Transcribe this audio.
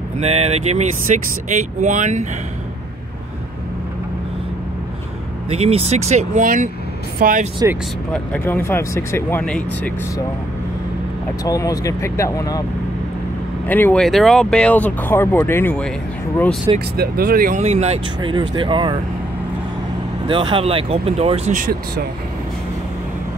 And then they gave me 681. They gave me 68156, but I can only find 68186, so I told them I was gonna pick that one up. Anyway, they're all bales of cardboard anyway. Row 6, those are the only night traders there are. They'll have like open doors and shit, so.